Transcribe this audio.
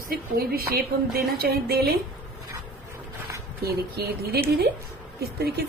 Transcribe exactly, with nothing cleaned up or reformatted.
से कोई भी शेप हम देना चाहें दे लें। ये देखिए धीरे धीरे इस तरीके।